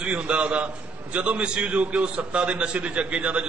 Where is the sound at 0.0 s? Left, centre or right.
Centre.